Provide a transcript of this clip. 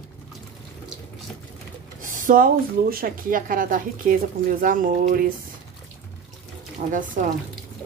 Só os luxos aqui, a cara da riqueza pros meus amores. Olha só.